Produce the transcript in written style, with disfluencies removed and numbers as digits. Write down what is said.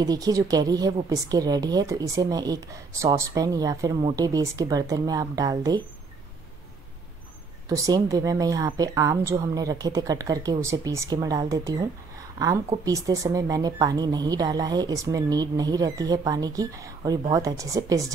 ये देखिए जो कैरी है वो पिस के रेडी है। तो इसे मैं एक सॉस पैन या फिर मोटे बेस के बर्तन में आप डाल दें। तो सेम वे में मैं यहाँ पे आम जो हमने रखे थे कट करके उसे पीस के मैं डाल देती हूँ। आम को पीसते समय मैंने पानी नहीं डाला है, इसमें नीड नहीं रहती है पानी की और ये बहुत अच्छे से पिस।